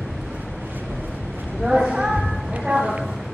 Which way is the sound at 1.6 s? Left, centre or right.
Centre.